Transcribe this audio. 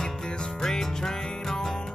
Get this freight train on.